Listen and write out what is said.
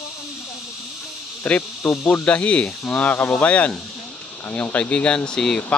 Trip to Budahi, mga kababayan. Ang iyong kaibigan si.